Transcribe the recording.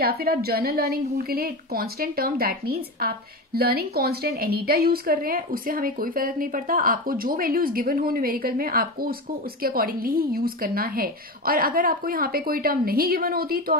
या फिर आप general learning rule के लिए constant term, that means आप लर्निंग कांस्टेंट एनीटा यूज कर रहे हैं, उससे हमें कोई फर्क नहीं पड़ता। आपको जो वैल्यूज गिवन हो न्यूमेरिकल में आपको उसको उसके अकॉर्डिंगली ही यूज करना है। और अगर आपको यहाँ पे कोई टर्म नहीं गिवन होती तो